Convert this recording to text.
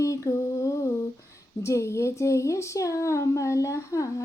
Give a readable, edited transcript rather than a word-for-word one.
Go Jaya Jaya Shyamala.